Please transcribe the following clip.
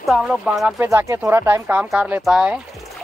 तो हम लोग बागान पे जाके थोड़ा टाइम काम कर लेता है।